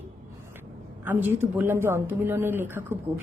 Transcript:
আমি যেহেতু বললাম যে অন্তমিলনের লেখা খুব গভীর।